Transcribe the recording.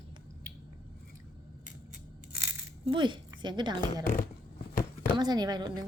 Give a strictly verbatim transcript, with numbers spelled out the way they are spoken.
บุ้ยเสียงก็ดังดีแต่ละ เอามาใส่นี่ไว้รถนึง